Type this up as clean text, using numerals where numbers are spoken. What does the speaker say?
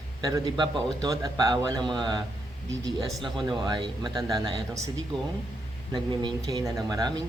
Pero di ba pautot at paawa ng mga DDS na kuno ay matanda na etong si Digong, nagme-maintain na ng maraming